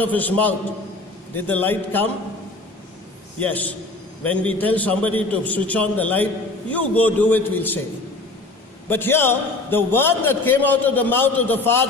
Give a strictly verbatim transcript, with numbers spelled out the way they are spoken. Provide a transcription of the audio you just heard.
Of his mouth, did the light come? Yes. When we tell somebody to switch on the light, you go do it, we'll say. But here, the word that came out of the mouth of the Father.